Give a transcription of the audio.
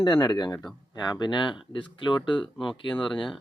തന്നെ എടുക്കാം കേട്ടോ. ഞാൻ പിന്നെ ഡിസ്കിലോട്ട് നോക്കിയെന്ന് പറഞ്ഞാൽ.